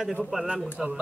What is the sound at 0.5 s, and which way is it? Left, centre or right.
Speech, centre.